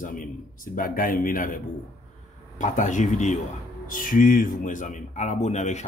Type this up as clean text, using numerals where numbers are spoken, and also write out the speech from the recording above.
Zanmi m, se bagay m vin avè pou ou. Pataje videyo a. Swiv mwen zanmi m. Al abone avèk.